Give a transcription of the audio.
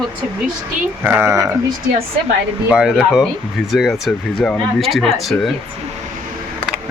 হচ্ছে বৃষ্টি, হ্যাঁ। বৃষ্টি আসছে বাইরে দিয়ে। বাইরে দেখো ভিজে গেছে, ভিজা মানে বৃষ্টি হচ্ছে। দেখিয়েছি।